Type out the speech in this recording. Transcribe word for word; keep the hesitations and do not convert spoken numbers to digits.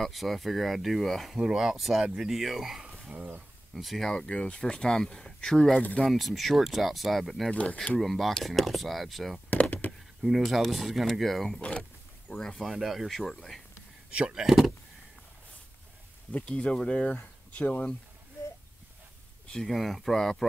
So I figure I'd do a little outside video uh, and see how it goes. First time true, I've done some shorts outside, but never a true unboxing outside. So who knows how this is gonna go, but we're gonna find out here shortly. Shortly. Vicky's over there chilling. She's gonna probably, probably